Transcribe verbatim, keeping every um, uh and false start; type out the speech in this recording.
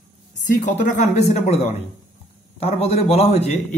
C কত টাকা আনবে সেটা বলে দেওয়া নেই, তার বদলে বলা হয়েছে।